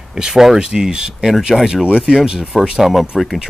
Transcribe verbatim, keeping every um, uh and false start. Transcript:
As far as these Energizer lithiums, it's the first time I'm freaking